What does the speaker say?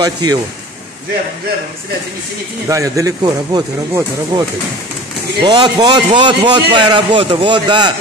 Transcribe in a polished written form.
Хватило. Джебом, джебом, на себя тяни, тяни, тяни. Даня, далеко, работай, работай, работай. Вот, вот, вот, вот твоя работа, вот, да.